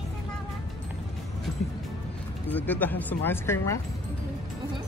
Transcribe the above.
Is it good to have some ice cream, Raph? Mm-hmm.